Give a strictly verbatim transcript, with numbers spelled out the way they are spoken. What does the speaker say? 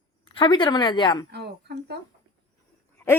খাবি তাৰমানে আজি আম? অঁ, খাম তো। এই।